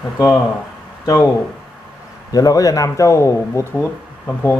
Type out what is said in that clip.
แล้วก็เจ้า เดี๋ยวเราก็จะนำเจ้าบลูทูธลำโพง